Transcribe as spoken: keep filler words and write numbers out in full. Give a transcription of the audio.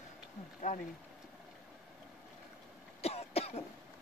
Gar nicht.